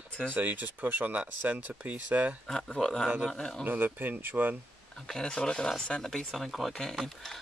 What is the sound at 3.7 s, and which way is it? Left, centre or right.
Speech, right.